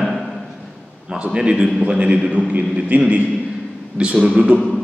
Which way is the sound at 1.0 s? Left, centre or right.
Centre.